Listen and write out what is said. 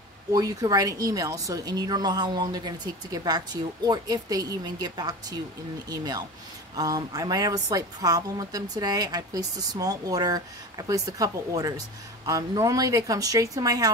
Or you could write an email, and you don't know how long they're going to take to get back to you, or if they even get back to you in the email. I might have a slight problem with them today. I placed a small order. I placed a couple orders. Normally they come straight to my house.